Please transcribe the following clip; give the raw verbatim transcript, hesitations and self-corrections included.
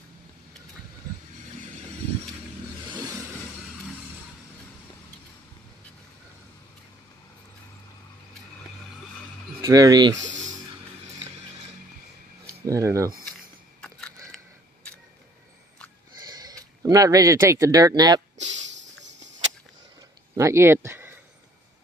It's very, I don't know. I'm not ready to take the dirt nap. Not yet.